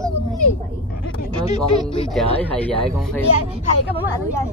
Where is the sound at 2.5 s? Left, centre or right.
Centre.